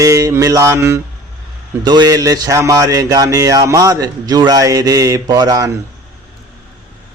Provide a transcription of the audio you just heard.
Milan, দোয়েল শ্যামার গানে আমার জুড়ায় রে পরাণ।